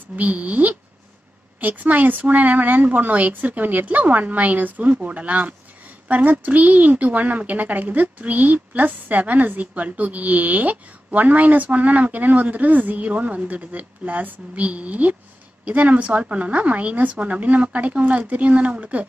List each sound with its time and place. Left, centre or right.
0.1 s a woman's voice: right